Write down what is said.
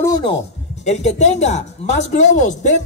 Uno, el que tenga más globos dentro.